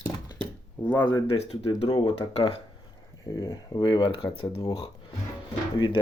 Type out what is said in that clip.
Влазить десь туди дрова, така виварка, це двох.